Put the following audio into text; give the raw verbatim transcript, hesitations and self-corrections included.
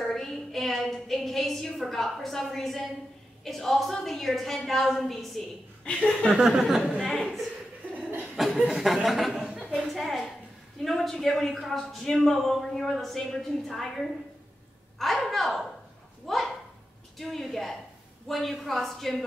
Thirty, and in case you forgot for some reason, it's also the year ten thousand B C. Thanks. Hey Ted, do you know what you get when you cross Jimbo over here with a saber-tooth tiger? I don't know. What do you get when you cross Jimbo?